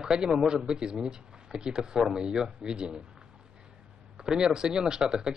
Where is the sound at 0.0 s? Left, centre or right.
Centre.